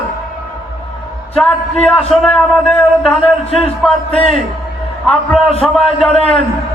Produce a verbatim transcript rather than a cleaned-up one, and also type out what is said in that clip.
চারটি আসনে আমাদের ধানের শীষ প্রার্থী, আপনারা সবাই জানেন।